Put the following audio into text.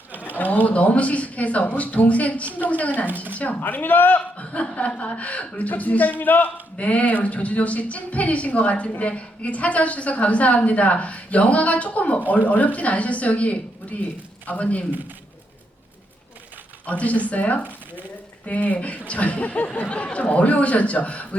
너무 씩씩해서 혹시 동생, 친동생은 아니시죠? 아닙니다. 우리 조진웅 씨. 진짜입니다. 네, 우리 조진웅 씨 찐팬이신 것 같은데 이렇게 찾아주셔서 감사합니다. 영화가 조금 어렵진 않으셨어요? 여기 우리 아버님 어떠셨어요? 네, 저희 좀 어려우셨죠?